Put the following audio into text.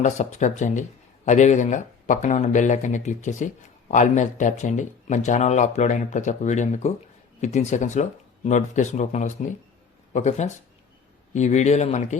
Subscribe చేయండి. అదేవిధంగా పక్కన ఉన్న బెల్ ఐకాన్ని క్లిక్ చేసి ఆల్ మీద ట్యాప్ చేయండి. మన ఛానల్లో అప్లోడ్ అయిన ప్రతి ఒక్క వీడియో మీకు వితిన్ సెకండ్స్లో నోటిఫికేషన్ రూపంలో వస్తుంది. ఓకే ఫ్రెండ్స్, ఈ వీడియోలో మనకి